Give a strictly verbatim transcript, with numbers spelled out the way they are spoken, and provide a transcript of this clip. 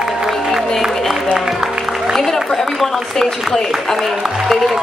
A great evening, and um, give it up for everyone on stage who played. I mean, they did a